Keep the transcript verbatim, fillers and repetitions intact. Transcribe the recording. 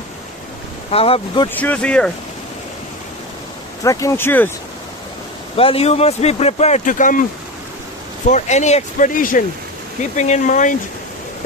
I have good shoes here. Trekking shoes. Well, you must be prepared to come for any expedition, keeping in mind.